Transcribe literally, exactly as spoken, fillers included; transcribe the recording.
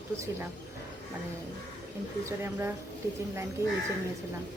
ছিলাম, মানে ইন ফিউচারে আমরা টিচিং লাইনকেই বেছে নিয়েছিলাম।